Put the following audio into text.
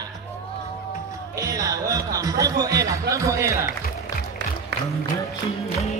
Ella, welcome. Clap for Ella, clap for Ella.